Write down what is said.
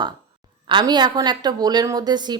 আমি এখন একটা বোলের মধ্যে সি